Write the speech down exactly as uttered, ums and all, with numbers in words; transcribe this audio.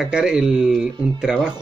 El, un trabajo.